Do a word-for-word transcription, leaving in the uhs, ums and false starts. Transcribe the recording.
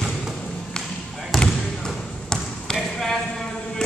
Back to straight now. Next pass we're gonna do.